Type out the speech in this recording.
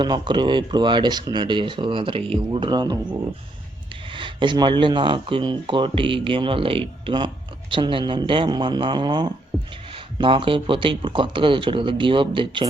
ఒక్కరు ఇప్పుడు వాడేసుకున్నట్టు చేసావు కదరా, ఎవడురా నువ్వు? ఎస్, మళ్ళీ నాకు ఇంకోటి ఈ గేమ్లో లైట్గా వచ్చింది ఏంటంటే, మన నాకైపోతే ఇప్పుడు కొత్తగా తెచ్చాడు కదా, గివ్ అప్ తెచ్చాడు.